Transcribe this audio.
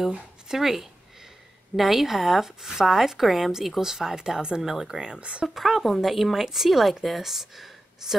3. Now you have 5 grams equals 5,000 milligrams. A problem that you might see like this. So